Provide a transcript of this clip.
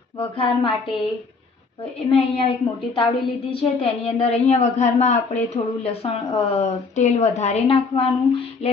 વઘાર માટે મેં અહીંયા એક મોટી તાવડી લીધી છે. તેની અંદર અહીંયા વઘારમાં આપણે થોડું લસણ તેલ વધારે નાખવાનું, એટલે.